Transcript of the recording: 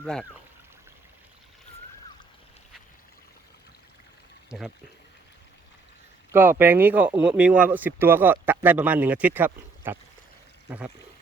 ราก นะครับ ก็แปลงนี้ก็มีวัว10ตัวก็ตัดได้ประมาณ1 อาทิตย์ครับ ตัด นะครับ